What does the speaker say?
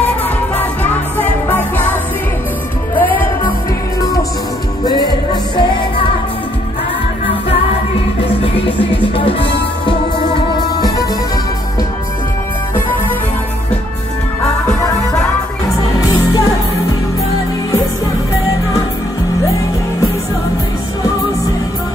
Η καρδιά ξεπαγιάζει, παίρνω φίλους, παίρνω σένα, αναπάντητες λύσεις παντού. Αναπάντητες αλήθεια, μην κάνεις για μένα, δεν γυρίζω πίσω σε.